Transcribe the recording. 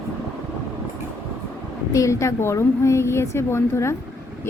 তেলটা গরম হয়ে গিয়েছে বন্ধুরা।